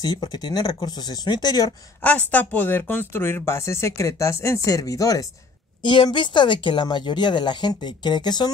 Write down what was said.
Sí, porque tienen recursos en su interior, hasta poder construir bases secretas en servidores. Y en vista de que la mayoría de la gente cree que son